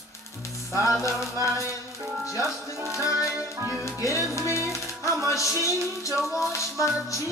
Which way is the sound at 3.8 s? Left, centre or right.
Left.